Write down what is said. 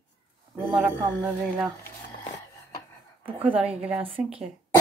Roma rakamlarıyla bu kadar ilgilensin ki?